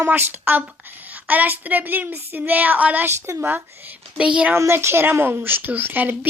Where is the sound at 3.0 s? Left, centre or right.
Right.